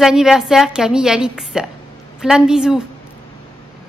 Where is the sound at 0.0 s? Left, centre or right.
Centre.